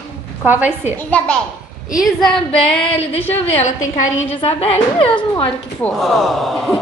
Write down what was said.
Qual vai ser? Isabelle. Isabelle, deixa eu ver. Ela tem carinha de Isabelle mesmo, olha que fofa.